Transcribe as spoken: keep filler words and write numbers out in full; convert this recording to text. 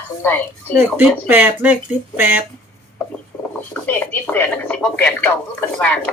ได้ เลขติดแปดเลขติดแปด เลขติดแปดนั่นก็สิบ่แปดเก้าคือเพิ่นว่า